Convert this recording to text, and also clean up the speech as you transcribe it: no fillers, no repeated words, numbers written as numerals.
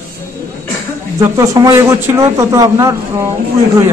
যত সময় এগোচ্ছিল তত আপনার উইক হয়ে।